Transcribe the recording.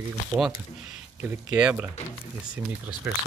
Um ponto que ele quebra esse microaspersor.